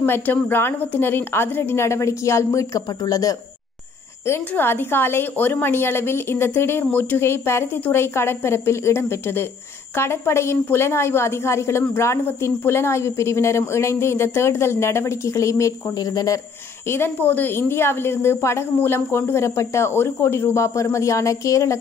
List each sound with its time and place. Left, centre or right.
0.0 s a woman's voice: left
4.3 s a woman's voice: left
16.0 s speech: left
16.9 s a woman's voice: left